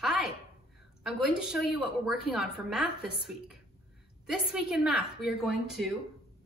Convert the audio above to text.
Hi, I'm going to show you what we're working on for math this week. This week in math, we are going to